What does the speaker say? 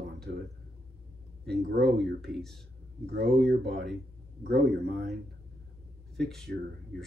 Onto it and grow your peace, grow your body, grow your mind, fix your